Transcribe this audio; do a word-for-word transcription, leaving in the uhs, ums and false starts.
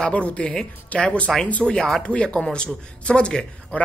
बराबर होते हैं, चाहे वो साइंस हो या आर्ट हो या कॉमर्स हो, समझ गए। और।